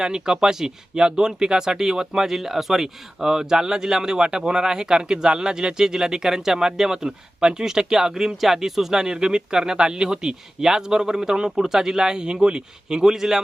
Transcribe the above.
आणि कपाशी या दोन पिकासाठी यवतमाळ जिल्हा, सॉरी, जालना जिल्ह्यामध्ये वाटप होणार आहे. कारण की जालना जिल्ह्याचे जिल्हाधिकाऱ्यांच्या माध्यमातून 25% अग्रिमची अधिसूचना निर्गमित करण्यात आलेली होती. याचबरोबर मित्रांनो, पुढचा जिल्हा आहे हिंगोली. हिंगोली जिल्ह्यामध्ये.